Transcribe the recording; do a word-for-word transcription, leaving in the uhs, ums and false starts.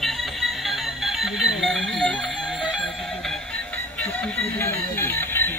চোখের উপরে দিকে ঘুরে দিই।